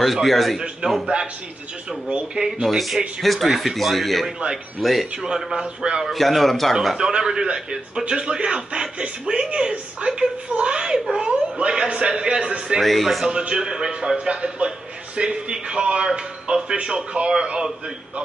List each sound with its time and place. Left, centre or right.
0.0 s speech: centre
0.8 s speech: right
2.4 s a man's voice: centre
5.2 s a man's voice: centre
6.1 s speech: centre
7.0 s speech: centre
12.8 s speech: centre
13.4 s speech: right